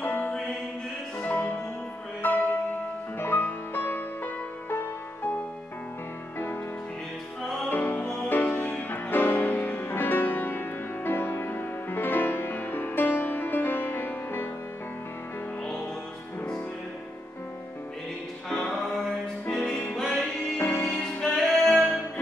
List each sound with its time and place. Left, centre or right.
0.0 s music: left
7.7 s music: left
19.5 s music: centre
20.0 s music: centre
20.5 s music: left
20.9 s music: centre
21.6 s music: centre